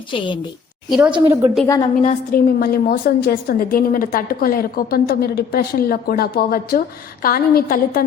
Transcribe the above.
చేయండి. ఈరోజు మీరు గుడ్డిగా నమ్మిన స్త్రీ మిమ్మల్ని మోసం చేస్తుంది. దీన్ని మీరు తట్టుకోలేరు. కోపంతో మీరు డిప్రెషన్లో కూడా పోవచ్చు. కానీ మీ తల్లిదండ్రులు.